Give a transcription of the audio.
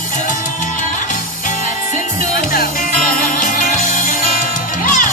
Semua sentosa.